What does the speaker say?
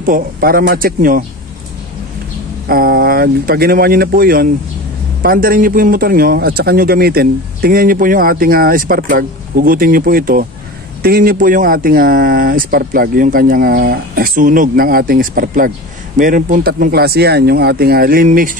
Po, para ma-check nyo, pag ginawa nyo na po yon, paandarin nyo po yung motor nyo at saka nyo gamitin. Tingnan nyo po yung ating spark plug, hugutin nyo po ito. Tingnan nyo po yung ating spark plug, yung kanyang sunog ng ating spark plug. Meron pong tatlong klase yan, yung ating lean mix.